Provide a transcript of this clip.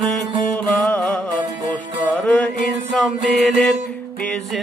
Olan dostları insan bilir. Bizim.